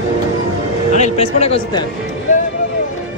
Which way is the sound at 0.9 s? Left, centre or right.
Left.